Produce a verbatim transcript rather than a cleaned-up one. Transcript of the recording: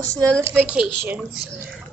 Notifications.